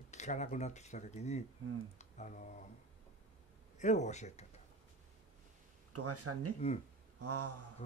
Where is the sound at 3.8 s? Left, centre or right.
Left.